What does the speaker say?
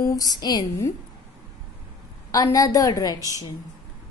Moves in another direction.